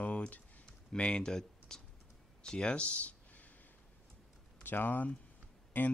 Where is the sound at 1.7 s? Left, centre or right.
Centre.